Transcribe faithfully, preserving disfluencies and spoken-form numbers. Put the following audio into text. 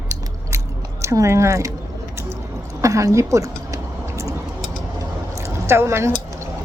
ทำง่ายๆอาหารญี่ปุ่น แต่ว่ามัน